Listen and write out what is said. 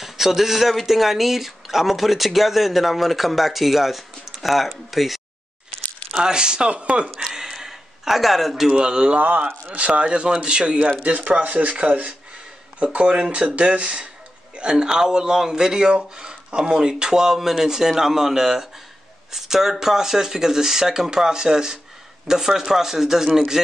So this is everything I need. I'm gonna put it together and then I'm gonna come back to you guys. Alright, peace. Alright, so I gotta do a lot. So I just wanted to show you guys this process because according to this, an hour long video, I'm only 12 minutes in. I'm on the third process because the second process, the first process doesn't exist.